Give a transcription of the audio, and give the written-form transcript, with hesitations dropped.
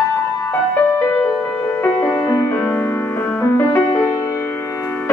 (no speech)